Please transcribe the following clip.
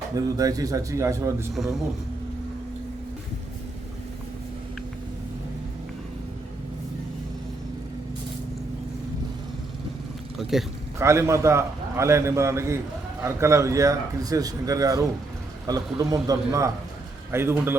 మీరు దయచేసి వచ్చి ఆశీర్వాదం తీసుకోవాలని కోరుతున్నాను. ఓకే. కాళీమాత ఆలయ నిర్మాణానికి అర్కల విజయ కిరిశేష్ శంకర్ గారు వాళ్ళ కుటుంబం తరఫున 5 గుంటల.